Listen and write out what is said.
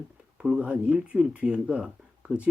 불과 한 일주일 뒤엔가 그